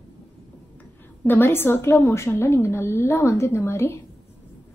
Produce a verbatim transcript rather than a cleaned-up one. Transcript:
இந்த மாதிரி சர்க்குலர் மோஷனில் நீங்கள் நல்லா வந்து இந்த மாதிரி.